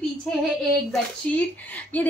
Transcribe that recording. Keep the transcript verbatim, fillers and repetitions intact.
पीछे है एक बेडशीट। ये।